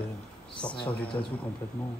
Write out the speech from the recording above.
Sortir du tattoo complètement.